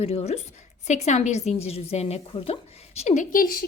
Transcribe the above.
Örüyoruz. 81 zincir üzerine kurdum. Şimdi gelişi.